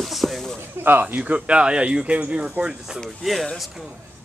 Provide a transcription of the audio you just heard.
Say what? Oh, yeah, you okay with being recorded? Just so. Yeah, that's cool.